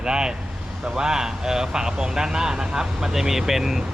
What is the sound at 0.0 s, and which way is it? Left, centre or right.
Speech, centre.